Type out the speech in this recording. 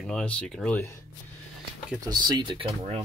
Nice, you can really get the seat to come around.